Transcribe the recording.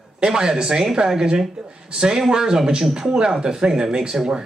It might have the same packaging, same words on it, but you pulled out the thing that makes it work.